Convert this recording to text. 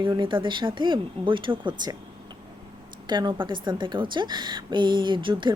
নেতাদের সাথে বৈঠক হচ্ছে। কেন পাকিস্তান থেকে হচ্ছে? এই যুদ্ধের।